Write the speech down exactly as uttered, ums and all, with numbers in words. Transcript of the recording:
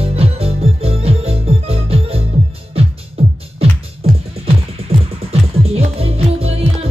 Eu pentru băiat.